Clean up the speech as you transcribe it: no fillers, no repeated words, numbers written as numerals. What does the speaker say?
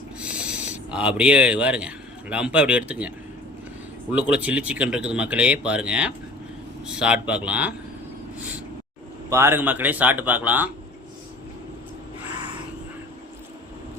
அப்படியே பாருங்க, லம்பாக அப்படி எடுத்துக்கங்க. உள்ளுக்குள்ளே சில்லி சிக்கன் இருக்குது மக்களே, பாருங்கள். சாப்பிட்டு பார்க்கலாம். பாருங்கள் மக்களே, சாப்பிட்டு பார்க்கலாம்.